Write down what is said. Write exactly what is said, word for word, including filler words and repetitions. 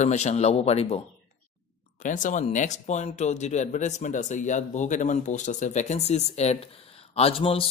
Information ল'ব পাৰিব। Friends, আমাৰ নেক্সট পইণ্টত যিটো এডভাৰটাইজমেণ্ট আছে, ইয়াত বহুকেইটামান পষ্ট আছে। ভেকেঞ্চিজ এট আজমল।